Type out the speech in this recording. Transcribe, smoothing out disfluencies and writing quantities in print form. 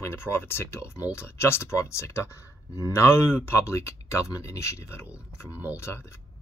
The private sector of Malta, just the private sector, no public government initiative at all from Malta. They've